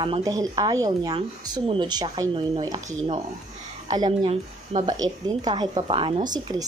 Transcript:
Dahil ayaw niyang sumunod siya kay Noynoy Aquino. Alam niyang mabait din kahit papaano si Kris.